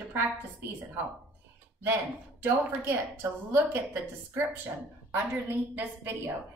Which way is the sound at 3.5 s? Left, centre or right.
Right.